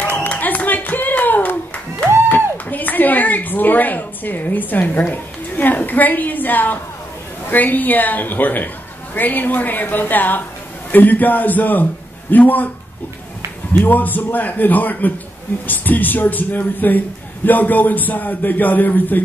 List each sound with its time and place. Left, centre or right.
0.0 s clapping: left
0.3 s music: left
2.2 s a sound: left
7.4 s a man's voice: left
13.7 s a man's voice: left